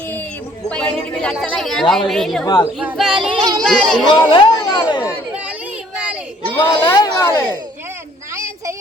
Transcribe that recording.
38,50,000 ఇవ్వాలి. ఇవ్వాలి, ఇవ్వాలి, ఇవ్వాలి, ఇవ్వాలి, ఇవ్వాలి, ఇవ్వాలి, ఇవ్వాలి. న్యాయం.